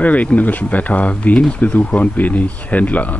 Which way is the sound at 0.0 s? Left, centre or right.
Left.